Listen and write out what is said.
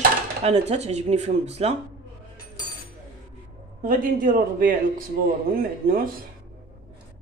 أنا تتعجبني فيهم البصله. غادي نديرو الربيع، القزبور والمعدنوس.